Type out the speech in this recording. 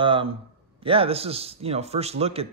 Yeah, this is, you know, first look at